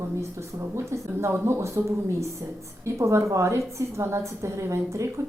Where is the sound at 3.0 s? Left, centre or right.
Right.